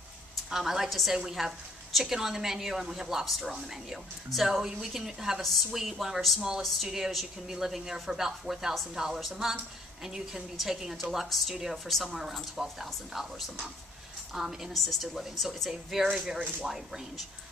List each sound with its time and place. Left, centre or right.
0.5 s a woman's voice: centre
14.3 s a woman's voice: centre
16.1 s a woman's voice: centre